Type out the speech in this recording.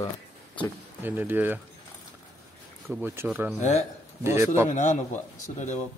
Cek, ini dia ya, kebocoran di EPAP. Sudah anu, Pak, sudah dia.